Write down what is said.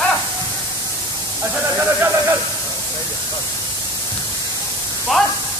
Ball.